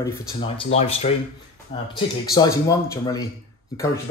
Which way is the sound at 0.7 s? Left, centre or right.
Centre.